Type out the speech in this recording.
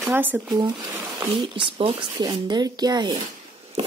दिखा सकूं कि इस बॉक्स के अंदर क्या है।